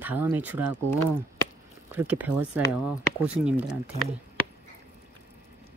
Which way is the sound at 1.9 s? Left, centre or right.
Centre.